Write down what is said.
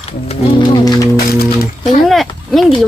อืม แต่ยังได้ยังดี